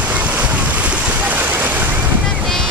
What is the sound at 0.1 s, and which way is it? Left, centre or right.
Boat, right.